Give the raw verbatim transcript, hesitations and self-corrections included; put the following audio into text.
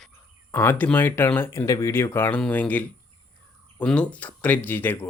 ആദ്യമായിട്ടാണ് എന്റെ വീഡിയോ കാണുന്നതെങ്കിൽ ഒന്ന് സബ്സ്ക്രൈബ് ചെയ്തേക്കുക.